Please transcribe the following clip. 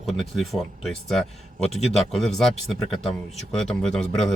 На телефон. Тобто це от тоді, да, коли в запись, наприклад, там, чи коли там ви там зберегли.